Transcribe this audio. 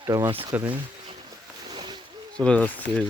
মাঝখানে চলে যাচ্ছে।